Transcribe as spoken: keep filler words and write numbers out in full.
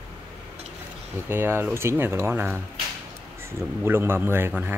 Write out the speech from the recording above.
Thì cái lỗ chính này của nó là sử dụng bu lông M mười, còn hai.